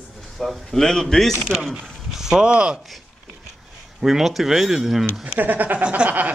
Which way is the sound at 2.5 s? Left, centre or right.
Right.